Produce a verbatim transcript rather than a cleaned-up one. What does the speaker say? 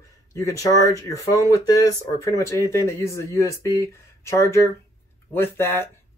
You can charge your phone with this, or pretty much anything that uses a U S B charger with that.